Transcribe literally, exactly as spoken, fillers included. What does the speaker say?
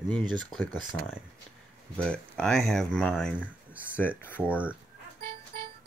And then you just click assign. But I have mine set for.